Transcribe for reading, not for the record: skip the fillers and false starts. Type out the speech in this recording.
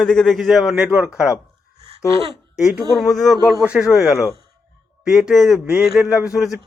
দিকে দেখি যে আমার নেটওয়ার্ক খারাপ। তো এইটুকুর মধ্যে তোর গল্প শেষ হয়ে গেল। পেটে মেয়েদের আমি শুনেছি।